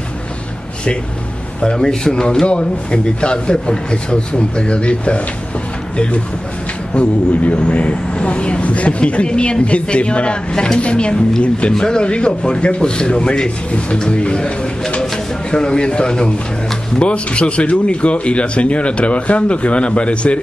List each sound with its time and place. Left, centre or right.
1.6 s a man's voice: centre
2.4 s speech: left
6.9 s speech: left
10.5 s a man's voice: centre
10.8 s speech: left